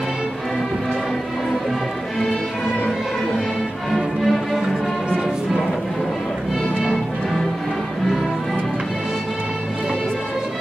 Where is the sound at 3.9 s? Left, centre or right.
Centre.